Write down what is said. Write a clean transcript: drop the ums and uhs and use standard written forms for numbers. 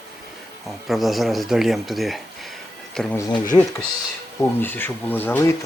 О, правда, зараз доллємо туди тормозну жидкость, повністю, щоб було залито.